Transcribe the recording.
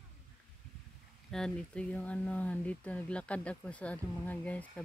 Yan, ito yung ano, andito naglakad ako sa ano mga guys.